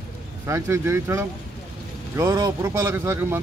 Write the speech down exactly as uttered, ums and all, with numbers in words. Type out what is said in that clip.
Sanction చేయించడం, గౌరవ పురపాలక శాఖ మంత్రి.